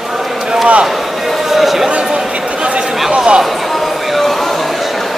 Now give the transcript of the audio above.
태영아, 오른손 귀 뜯을 수 있으면 뜯어봐.